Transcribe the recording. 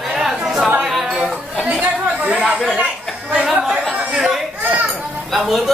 Là mới.